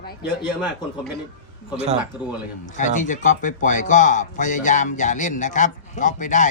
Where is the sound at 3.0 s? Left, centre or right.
Left.